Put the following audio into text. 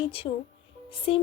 কিছু।